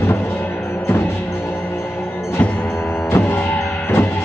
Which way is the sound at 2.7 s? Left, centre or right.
Left.